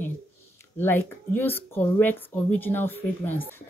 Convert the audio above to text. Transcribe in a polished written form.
Like use correct original fragrance.